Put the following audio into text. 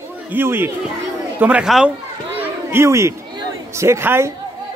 You eat. তোমরা খাও? You eat. সে খায়?